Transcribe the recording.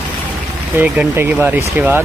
1 घंटे की बारिश के बाद।